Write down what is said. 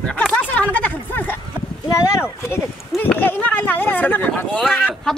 Ka soo socda naga dakhan sanadka. Ilaadeerow, ima qalin adeer.